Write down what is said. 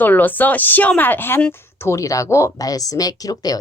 돌로서 시험한 돌이라고 말씀에 기록되어.